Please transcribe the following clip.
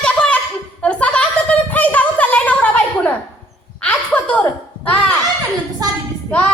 त्या गोळ्यात सगळा तर तुम्ही फायदा उचललाय नवरा बायकोनं आज पतूर. काय करणार तू साधी दिसते. हा.